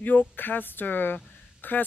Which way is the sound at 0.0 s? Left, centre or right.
Left.